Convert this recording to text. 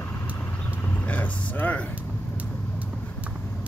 Yes, sir.